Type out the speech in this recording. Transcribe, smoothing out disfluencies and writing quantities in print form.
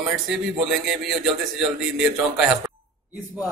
Government से भी बोलेंगे भी जल्दी से जल्दी नेरचौक का हॉस्पिटल। इस बार।